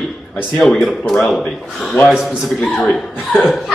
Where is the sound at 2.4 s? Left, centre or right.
Centre.